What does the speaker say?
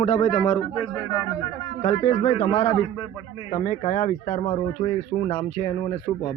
મોટા ભાઈ, તમારું? કલ્પેશભાઈ, તમે કયા વિસ્તારમાં રહો છો, એ શું નામ છે એનું અને શું?